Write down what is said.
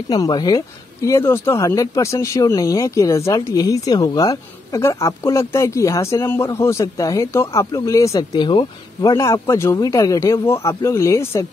Number है। ये दोस्तों 100% श्योर नहीं है कि रिजल्ट यही से होगा। अगर आपको लगता है कि यहाँ से नंबर हो सकता है तो आप लोग ले सकते हो, वरना आपका जो भी टारगेट है वो आप लोग ले सकते।